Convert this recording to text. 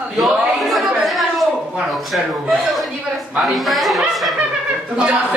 Jo, Dopředu. Malý prci dopředu.